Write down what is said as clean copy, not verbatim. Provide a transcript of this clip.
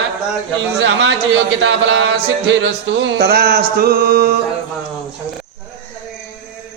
అమాత్య యోగ్యతా ఫల సిద్ధిరస్తు. తదాస్తు.